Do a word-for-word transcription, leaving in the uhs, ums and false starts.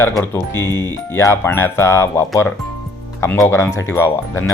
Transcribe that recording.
करतो की या पाण्याचा वापर खामगावकरांसाठी व्हावा. धन्यवाद.